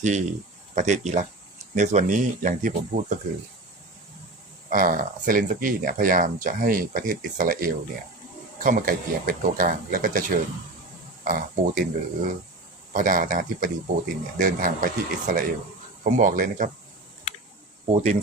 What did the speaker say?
ที่ประเทศอิรัก ในส่วนนี้อย่างที่ผมพูดก็คือ เซเลนสกี้เนี่ยพยายามจะให้ประเทศอิสราเอลเนี่ยเข้ามาไกล่เกลี่ยเป็นตัวกลาง แล้วก็จะเชิญ ปูตินหรือ ประธานาธิบดีปูตินเนี่ยเดินทางไปที่อิสราเอล ผมบอกเลยนะครับ ปูติน